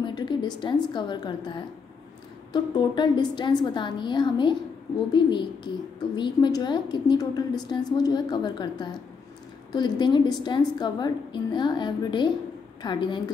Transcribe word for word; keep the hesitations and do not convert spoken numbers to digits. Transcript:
Metre की distance cover करता है। तो टोटल डिस्टेंस बतानी है हमें, वो भी वीक की। तो वीक में जो है कितनी टोटल डिस्टेंस वो जो है कवर करता है, तो लिख देंगे distance covered in every day thirty nine.